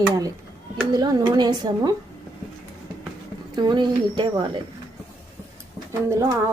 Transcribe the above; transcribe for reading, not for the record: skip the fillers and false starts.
వేయాలి. ఇందులో నూనె వేసాము. నూనె హీట్ అవ్వాలి. ఇందులో.